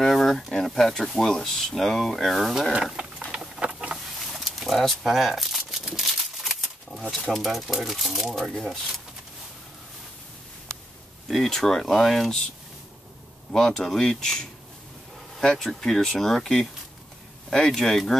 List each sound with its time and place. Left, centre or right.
0.0 s a sound: centre
0.5 s speech: centre
3.6 s vehicle: right
4.3 s crumpling: centre
5.8 s a sound: centre
7.3 s speech: centre
11.2 s speech: centre
13.5 s speech: centre